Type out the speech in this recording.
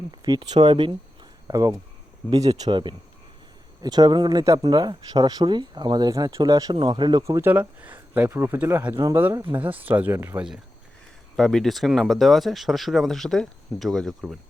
Fit soybean এবং বীজের soybean. এই সয়াবিনগুলো নিতে আপনারা সরাসরি আমাদের এখানে চলে আসুন, নোয়াখালী লক্ষ্মীজেলা, রায়পুর উপজেলার হাজিরগঞ্জ বাজারের মেসার্স রাজু এন্টারপ্রাইজে, বা video screen number দেওয়া আছে, সরাসরি আমাদের সাথে যোগাযোগ করবেন।